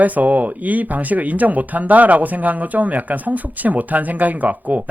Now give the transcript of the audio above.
해서 이 방식을 인정 못한다라고 생각하는 건 좀 약간 성숙치 못한 생각인 것 같고.